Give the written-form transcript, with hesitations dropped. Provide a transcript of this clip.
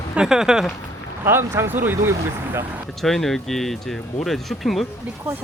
다음 장소로 이동해 보겠습니다. 저희는 여기 이제 뭐라 해야지, 쇼핑몰? Liquor.